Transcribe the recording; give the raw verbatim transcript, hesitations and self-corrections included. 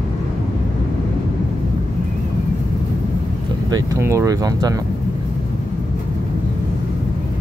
准备通过瑞芳站了。